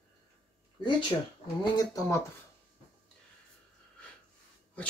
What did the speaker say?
Лечо, у меня нет томатов. А